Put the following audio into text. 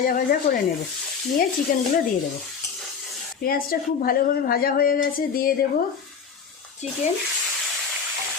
ভাজা ভাজা করে নেব, নিয়ে চিকেনগুলো দিয়ে দেবো। পেঁয়াজটা খুব ভালোভাবে ভাজা হয়ে গেছে, দিয়ে দেব চিকেন।